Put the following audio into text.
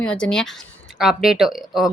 ಯೋಜನೆಯ ಅಪ್ಡೇಟು.